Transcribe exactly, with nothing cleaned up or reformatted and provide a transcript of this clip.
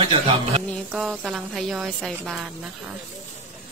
จะทำ ตอนนี้ก็กำลังทยอยใส่บาตรนะคะ